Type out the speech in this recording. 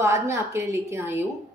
आज मैं आपके लिए लेके आई हूँ।